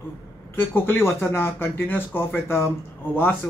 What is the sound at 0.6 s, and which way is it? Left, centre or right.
Speech, left.